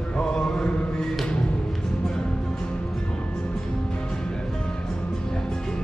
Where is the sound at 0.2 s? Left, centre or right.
Left.